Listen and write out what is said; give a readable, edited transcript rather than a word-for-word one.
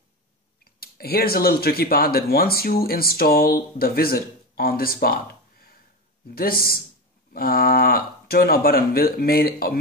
Here's a little tricky part, that once you install the wizard on this part, this turn off button may